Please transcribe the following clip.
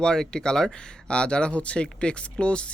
একটি কালার। যারা হচ্ছে একটু এক্সক্লুসিভ।